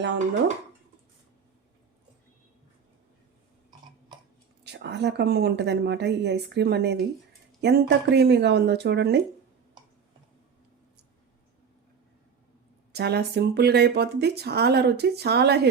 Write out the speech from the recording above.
ఎలా ఉందో, చాలా కమ్మగా ఉంటుంది అనమాట ఈ ఐస్ క్రీమ్ అనేది. ఎంత క్రీమీగా ఉందో చూడండి. చాలా సింపుల్గా అయిపోతుంది, చాలా రుచి, చాలా.